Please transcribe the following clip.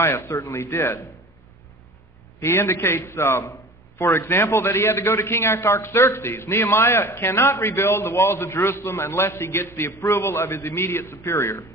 Certainly did. He indicates, for example, that he had to go to King Artaxerxes. Nehemiah cannot rebuild the walls of Jerusalem unless he gets the approval of his immediate superior.